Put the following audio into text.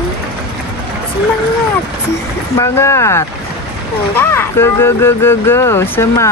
Semangat. Semangat. Enggak. Go go go go go. Semangat.